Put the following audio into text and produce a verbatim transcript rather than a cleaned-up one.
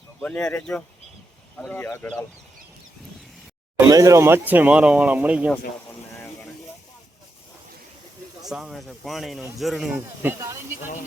તો બન્યા રહેજો, મળીએ આગળ. હાલો મિત્રો, મચ્છી મારો વાળા મળી ગયા છે આપણને અહીંયા કણે. સામે છે પાણીનું ઝરણું.